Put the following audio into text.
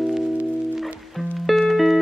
(no speech)